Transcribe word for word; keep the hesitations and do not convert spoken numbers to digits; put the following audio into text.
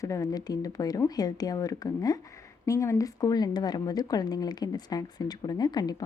சுட வந்து தீர்ந்து போயிடும், ஹெல்த்தியாகவும் இருக்குங்க. நீங்கள் வந்து ஸ்கூல்லேருந்து வரும்போது குழந்தைங்களுக்கு இந்த ஸ்நாக்ஸ் செஞ்சு கொடுங்க, கண்டிப்பாக.